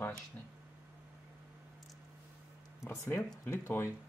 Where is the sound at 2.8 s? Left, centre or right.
Left.